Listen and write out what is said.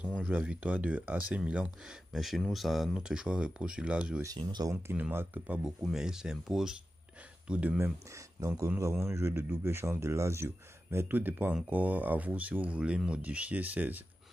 On joue la victoire de AC Milan. Mais chez nous, notre choix repose sur Lazio aussi. Nous savons qu'il ne marque pas beaucoup, mais il s'impose tout de même. Donc nous avons joué le double chance de Lazio. Mais tout dépend encore à vous si vous voulez modifier ces.